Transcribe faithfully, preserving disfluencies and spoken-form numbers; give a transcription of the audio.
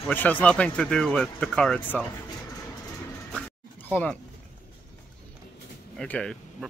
Which has nothing to do with the car itself. Hold on. Okay,